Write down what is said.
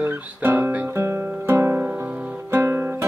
Stopping.